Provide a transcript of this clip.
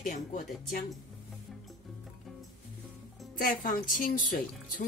煸过的姜，再放清水冲。